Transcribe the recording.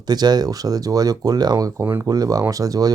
চায় ওর সাথে যোগাযোগ করলে, আমাকে কমেন্ট করলে বা আমার সাথে যোগাযোগ।